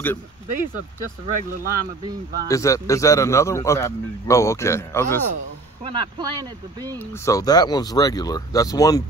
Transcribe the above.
These are just a regular lima bean vine. Is that another one? Oh, okay. I was just, when I planted the beans. So that one's regular. That's one.